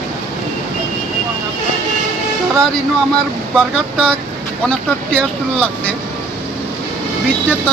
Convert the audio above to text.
তারা ইনো আমার বার্গারটা অনেকটা টেস্ট লাগছে। ভিতরে।